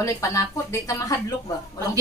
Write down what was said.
Walay panakot, di ta mahadlok ba? Walang.